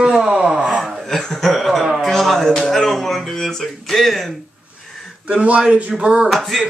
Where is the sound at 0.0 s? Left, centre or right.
Centre.